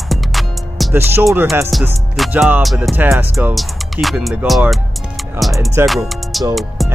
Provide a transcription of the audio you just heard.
The shoulder has the job and the task of keeping the guard integral. So.